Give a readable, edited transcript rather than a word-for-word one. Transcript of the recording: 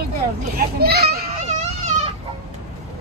Girl, look, I can.